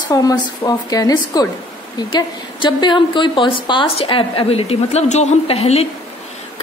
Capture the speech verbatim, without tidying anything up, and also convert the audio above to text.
Form of can is could. ठीक है, जब भी हम कोई पास्ट एबिलिटी, मतलब जो हम पहले।